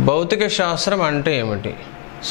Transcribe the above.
భౌతిక శాస్త్రం అంటే ఏమిటి?